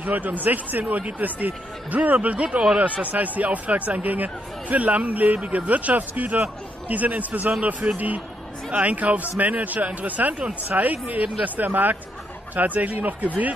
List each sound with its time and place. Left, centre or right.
0.0 s speech: right